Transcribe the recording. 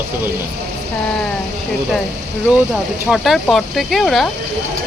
হ্যাঁ সেটাই, রোদ হবে 6টার পর থেকে ওরা।